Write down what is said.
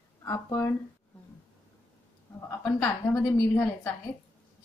आपण कांद्यामध्ये मीठ घालायचं आहे.